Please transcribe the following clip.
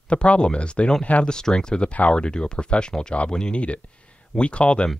The problem is they don't have the strength or the power to do a professional job when you need it. We call them